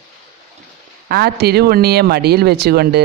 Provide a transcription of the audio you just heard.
ആ തിരുവുണ്ണിയെ മടിയിൽ വെച്ചുകൊണ്ട്